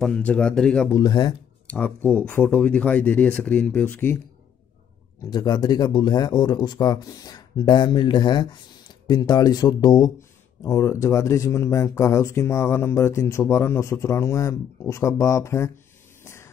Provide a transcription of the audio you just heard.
जगाधरी का बुल है, आपको फोटो भी दिखाई दे रही है स्क्रीन पे उसकी। जगाधरी का बुल है और उसका डैमिल्ड है 4502 और जगाधरी सीमन बैंक का है। उसकी माँ का नंबर है 312 994 है। उसका बाप है।